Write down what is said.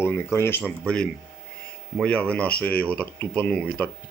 Звісно, блін. Моя вина, що я його так тупанув і так.